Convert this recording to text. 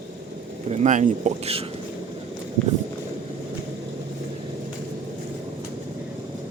Принаймні поки що.